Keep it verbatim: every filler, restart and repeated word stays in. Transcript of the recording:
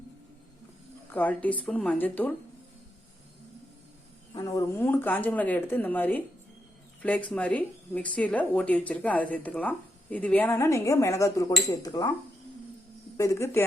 கால் teaspoon மஞ்சத்தூள். நான் ஒரு மூணு காஞ்ச மிளகாய் எடுத்து இந்த மாதிரி ஃப்ளேக்ஸ் மாதிரி மிக்சியில் ஓட்டி வச்சுருக்கேன், அதை சேர்த்துக்கலாம். இது வேணாம்னா நீங்கள் மிளகாத்தூள் கூட சேர்த்துக்கலாம். இப்போ இதுக்கு.